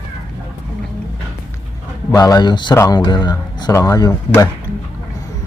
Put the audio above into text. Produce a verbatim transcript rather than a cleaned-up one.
បាទឥឡូវយើងស្រង់វាស្រង់ហើយយើងបេះ។